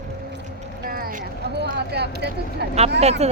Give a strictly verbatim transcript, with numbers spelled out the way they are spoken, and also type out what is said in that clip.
नाही हो, आपट्यातच झालं. आपट्याचं.